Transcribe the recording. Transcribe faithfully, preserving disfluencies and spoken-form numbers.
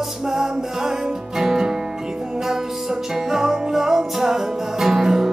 My mind, even after such a long, long time. I